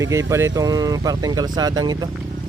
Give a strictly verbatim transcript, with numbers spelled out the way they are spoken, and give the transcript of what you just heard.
Bigay pala itong parteng kalsadang ito.